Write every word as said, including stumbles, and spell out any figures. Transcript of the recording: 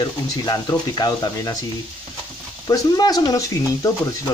Un cilantro picado también así, pues más o menos finito, por decirlo.